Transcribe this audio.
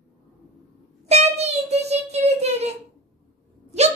Ben deyim, teşekkür ederim. Yok.